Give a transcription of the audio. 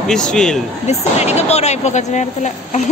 Whistle. Whistle அடிக்க போறோம் இப்போ கொஞ்ச நேரத்துல.